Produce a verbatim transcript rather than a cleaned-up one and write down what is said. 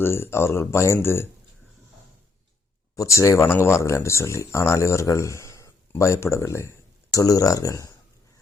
அவர்கள் பயந்து பொற்சிலையை வணங்குவார்கள் என்று சொல்லி. ஆனால் இவர்கள் பயப்படவில்லை. சொல்லுகிறார்கள்.